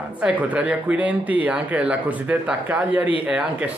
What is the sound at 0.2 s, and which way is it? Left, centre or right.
Speech, centre.